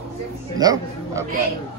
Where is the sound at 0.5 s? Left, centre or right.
Centre.